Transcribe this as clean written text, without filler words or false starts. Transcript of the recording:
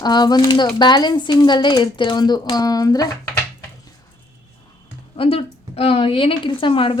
ಒಂದು ಬ್ಯಾಲೆನ್ಸಿಂಗಲ್ಲೇ ಇರ್ತೀರ. ಒಂದು ಅಂದರೆ ಒಂದು ಏನೇ ಕೆಲಸ ಮಾಡಬೇಕು.